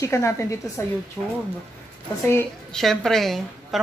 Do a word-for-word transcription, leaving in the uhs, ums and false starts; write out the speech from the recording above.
Chika natin dito sa YouTube. Kasi, syempre, para